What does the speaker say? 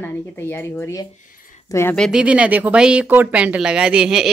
बनाने की तैयारी हो रही है। तो यहाँ पे दीदी ने देखो भाई कोट पैंट लगा दिए हैं।